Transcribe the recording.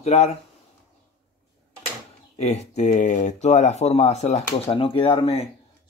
Mostrar toda la forma de hacer las cosas, no quedarme.